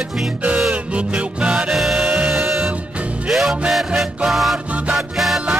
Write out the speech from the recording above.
Findando teu carão. Eu me recordo daquela.